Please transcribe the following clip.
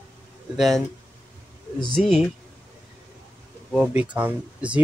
Then z will become 0.